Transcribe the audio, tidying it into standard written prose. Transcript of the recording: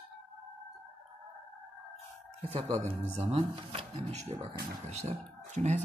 Hesapladığımız zaman hemen şuraya bakalım arkadaşlar. Şunu.